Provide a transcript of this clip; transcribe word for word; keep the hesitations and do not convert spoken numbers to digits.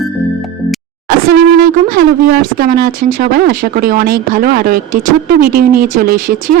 আসসালামু আলাইকুম, hello viewers, কেমন আছেন সবাই? আশা করি অনেক ভালো। আরও একটি ছোট্ট ভিডিও নিয়ে চলে এসেছি।